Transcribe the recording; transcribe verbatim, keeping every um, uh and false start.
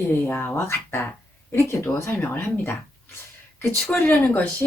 같다. 이렇게도 설명을 합니다. 그 추걸이라는 것이.